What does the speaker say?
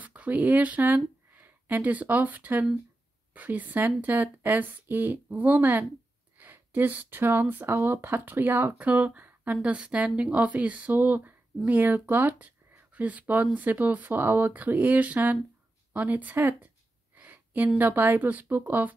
Creation and is often presented as a woman. This turns our patriarchal understanding of a sole male God responsible for our creation on its head. In the Bible's book of